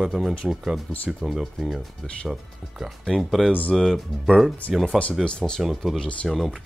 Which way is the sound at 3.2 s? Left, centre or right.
Centre.